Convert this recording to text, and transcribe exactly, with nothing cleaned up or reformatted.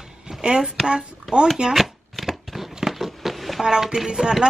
Estas ollas para utilizarlas.